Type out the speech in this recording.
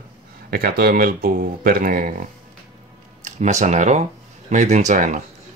100 ml που παίρνει μέσα νερό, made in China.